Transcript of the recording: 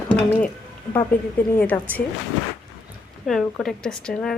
এখন আমি বাপি দিতে নিয়ে যাচ্ছি। এভাবে করে একটা স্ট্রেনার।